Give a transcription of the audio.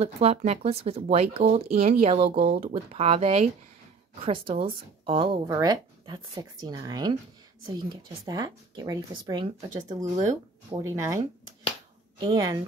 Flip-flop necklace with white gold and yellow gold with pave crystals all over it. That's $69. So you can get just that. Get ready for spring, or just a Lulu, $49. And